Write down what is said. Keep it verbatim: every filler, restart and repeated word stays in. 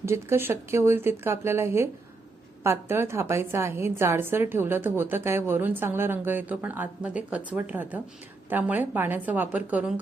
जितकं शक्य होईल तितकं आपल्याला हे पातळ थापायचं आहे. जाडसर ठेवलं तर होतं काय, वरून चांगला रंग येतो पण आतमध्ये कचवट राहतं. त्यामुळे पाण्याचा वापर करून.